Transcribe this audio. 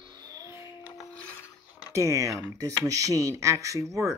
Damn, this machine actually works.